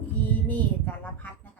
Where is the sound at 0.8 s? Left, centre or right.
Left.